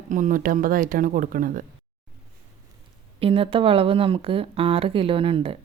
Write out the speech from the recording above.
350 ആയിട്ടാണ് കൊടുക്കുന്നത്. ഇന്നത്തെ വളവ് നമുക്ക് 6 കിലോനുണ്ട്.